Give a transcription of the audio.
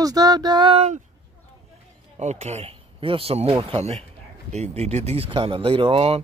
Stop, dog. Okay, we have some more coming. They did these kind of later on.